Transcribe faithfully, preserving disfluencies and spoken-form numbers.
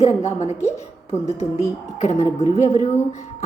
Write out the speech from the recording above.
శీఘ్రంగా మనకి పొందుతుంది. ఇక్కడ మన గురువు ఎవరు?